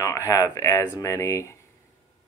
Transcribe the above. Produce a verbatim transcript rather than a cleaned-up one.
Not have as many.